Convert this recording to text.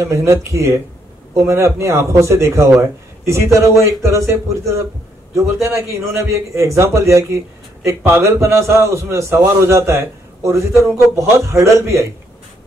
मेहनत की है वो मैंने अपनी आंखों से देखा हुआ है। इसी तरह वो एक तरह से पूरी तरह जो बोलते हैं ना कि इन्होंने भी एक एग्जाम्पल दिया कि एक पागलपना सा उसमें सवार हो जाता है, और उसी तरह उनको बहुत हर्डल भी आई।